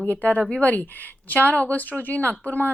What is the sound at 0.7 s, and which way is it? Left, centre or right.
A woman's voice, left.